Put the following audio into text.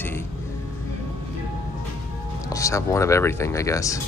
Tea. I'll just have one of everything, I guess.